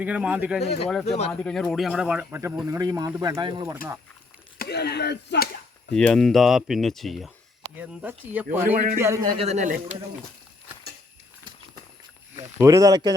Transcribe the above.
ഇങ്ങനെ മാന്തി കഴിഞ്ഞാൽ, ഇതുപോലെ മാന്തി കഴിഞ്ഞാൽ റോഡ് ഞങ്ങളുടെ പറ്റ പോകും. നിങ്ങളുടെ ഈ മാന്തി വേണ്ട ഞങ്ങൾ പറഞ്ഞതാ. എന്താ പിന്നെ ചെയ്യാ? എന്താ ചെയ്യാ, പണി കിട്ടിയാലും ഇങ്ങനെയൊക്കെ തന്നെയല്ലേ. ഒരു തലക്ക്.